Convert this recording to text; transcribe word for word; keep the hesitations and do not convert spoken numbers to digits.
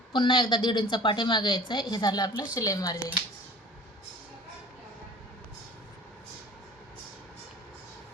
पुन्हा एकदा दीड इंच पाठीमागे यायचं आहे. हे झालं आपलं शिलाई मार्जिन.